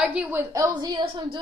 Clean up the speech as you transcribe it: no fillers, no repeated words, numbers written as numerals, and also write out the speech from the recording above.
Argue with LZ, that's what I'm doing.